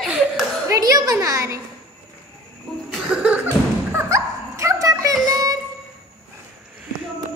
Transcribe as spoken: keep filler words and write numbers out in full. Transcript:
Video बना रहे। Caterpillar.